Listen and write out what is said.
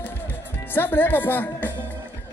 Saa berɛ papa.